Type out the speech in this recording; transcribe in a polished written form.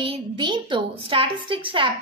దీంతో statistics app.